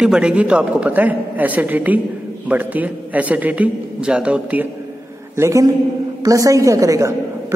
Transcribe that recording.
बढ़ेगी तो आपको पता है एसिडिटी बढ़ती है, एसिडिटी ज्यादा होती है। लेकिन प्लस आई क्या करेगा?